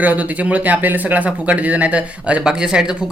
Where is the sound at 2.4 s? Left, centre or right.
Centre.